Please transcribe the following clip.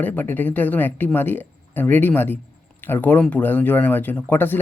But এটা কিন্তু একদম অ্যাক্টিভ মাদি, রেডি মাদি, আর গরম পুরো একদম জোড়া নেওয়ার জন্য। কটা।